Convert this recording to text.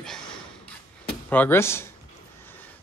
Progress.